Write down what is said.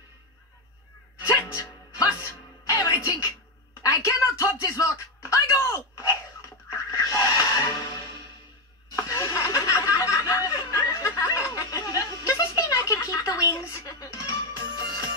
Set! Was? Everything! I cannot top this work! I go! Does this mean I can keep the wings?